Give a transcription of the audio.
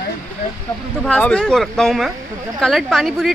तो भास्कर, अब इसको रखता हूँ मैं। कलर्ड पानी पूरी।